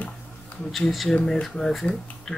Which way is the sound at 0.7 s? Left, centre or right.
Centre.